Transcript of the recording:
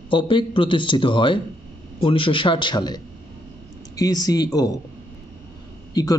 Opaque প্রতিষ্ঠিত হয় 1960 সালে। ECO।